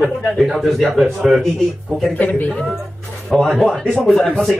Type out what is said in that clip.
Who now does the adverts for EE called Kevin Bacon. Kevin Bacon. Oh, aye. What? This one was a classic.